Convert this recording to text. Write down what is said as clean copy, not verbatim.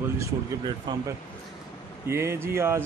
Store के platform पर। ये जी आज।